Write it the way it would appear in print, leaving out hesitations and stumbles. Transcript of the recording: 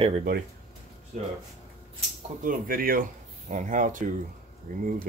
Hey everybody, so quick little video on how to remove